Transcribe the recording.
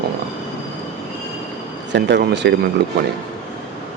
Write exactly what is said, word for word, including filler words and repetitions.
Central government state click பண்ணி.